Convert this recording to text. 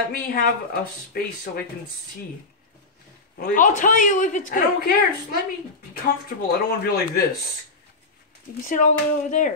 Let me have a space so I can see. I'll tell you if it's good. I don't care. Just let me be comfortable. I don't want to be like this. You can sit all the way over there.